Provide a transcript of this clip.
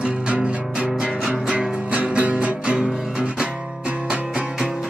(no speech)